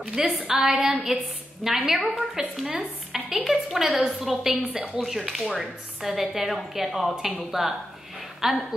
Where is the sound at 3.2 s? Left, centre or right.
Centre.